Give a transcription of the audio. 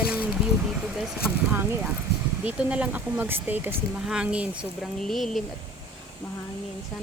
Ng view dito, guys, ang hangin ah. Dito na lang ako magstay kasi mahangin, sobrang lilim at mahangin. Sana